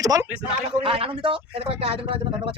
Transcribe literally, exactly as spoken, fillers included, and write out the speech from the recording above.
বল। আমি খুবই আনন্দিত এরকম একটা আয়োজন করার জন্য, ধন্যবাদ।